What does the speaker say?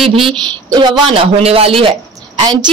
भी रवाना होने वाली है।